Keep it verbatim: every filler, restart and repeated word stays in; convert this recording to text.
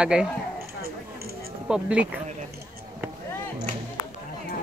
आ गए पब्लिक।